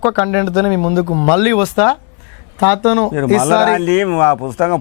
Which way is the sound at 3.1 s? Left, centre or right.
Centre.